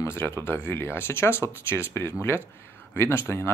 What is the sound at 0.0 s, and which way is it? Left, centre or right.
Speech, left.